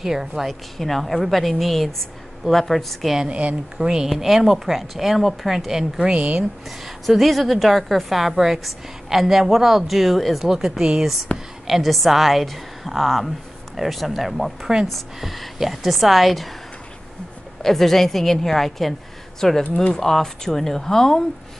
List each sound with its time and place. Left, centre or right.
0.0 s speech: centre
0.5 s a woman's voice: centre
3.3 s speech: right
3.7 s a woman's voice: centre
5.7 s speech: centre
6.1 s speech: right
7.1 s a woman's voice: centre
10.8 s a woman's voice: centre
11.3 s a woman's voice: left
11.6 s a woman's voice: centre
17.6 s a woman's voice: centre